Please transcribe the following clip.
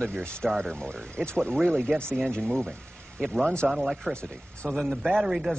Of your starter motor. It's what really gets the engine moving. It runs on electricity. So then the battery does.